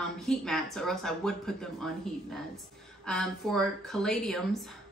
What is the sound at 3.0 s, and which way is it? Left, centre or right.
A woman's voice, centre.